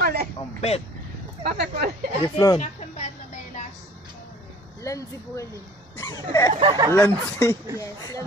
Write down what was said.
An bèt. Pa fè kòlè. Geflon. Landy pou rele. Landy. Yes.